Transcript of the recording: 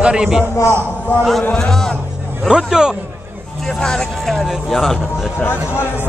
غريبي. ردوا. كيف حالك خالد؟ يلا.